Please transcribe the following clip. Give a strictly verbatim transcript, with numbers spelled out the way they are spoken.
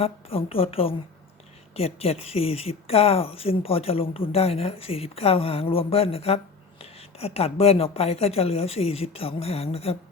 สองตัวตรง เจ็ด เจ็ด สี่สิบเก้า ซึ่งพอจะลงทุนได้นะ สี่สิบเก้า หางรวมเบิ้ลนะครับ ถ้าตัดเบิ้ลออกไปก็จะเหลือ สี่สิบสอง หางนะครับ